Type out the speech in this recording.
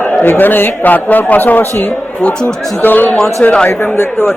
এখানে কাতলার পাশাপাশি প্রচুর চিতল মাছের আইটেম দেখতে পাচ্ছি।